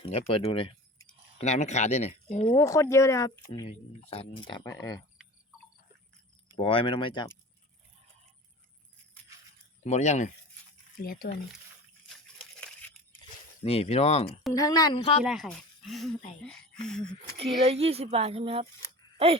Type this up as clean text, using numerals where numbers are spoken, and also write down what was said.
เดี๋ยวเปิดดูเลยขนาดมันขาดด้วยเนี่ย โอ้โหโคตรเยอะเลยครับ สันจับไปเออ บอยไม่ต้องไม่จับ หมดหรือยังเนี่ย เหลือตัวนี้ นี่พี่น้อง ทั้งนั้นครับ ที่ไรไข่ ไข่ ขีดละ20 บาทใช่ไหมครับ เอ้ย